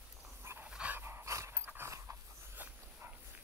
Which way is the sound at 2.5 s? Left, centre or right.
Right.